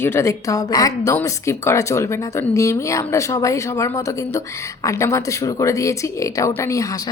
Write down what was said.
ভিডিওটা দেখতে হবে, একদম স্কিপ করা চলবে না। তো নেমে আমরা সবাই সবার মতো কিন্তু আড্ডা মারতে শুরু করে দিয়েছি, এটা ওটা নিয়ে হাসা।